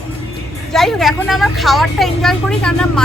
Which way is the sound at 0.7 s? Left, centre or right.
Centre.